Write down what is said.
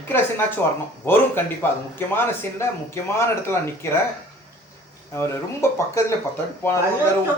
நிற்கிற சீனாச்சும் வரணும், வரும் கண்டிப்பாக. அது முக்கியமான சீனில் முக்கியமான இடத்துல நிற்கிறேன். அவர் ரொம்ப பக்கத்தில் 10 வாட்டி போனாலும் வந்தார்.